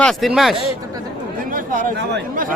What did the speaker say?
মাস, 3 মাস।